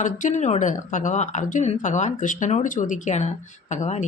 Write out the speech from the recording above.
അർജുനൻ ഭഗവാൻ കൃഷ്ണനോട് ചോദിക്കുകയാണ്, ഭഗവാൻ.